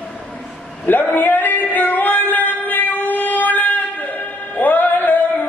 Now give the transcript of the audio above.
لم يلد ولم يولد ولم.